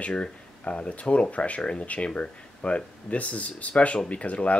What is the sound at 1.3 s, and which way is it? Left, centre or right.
Speech, left.